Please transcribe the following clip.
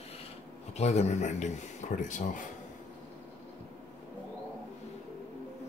I'll play them ending credits off.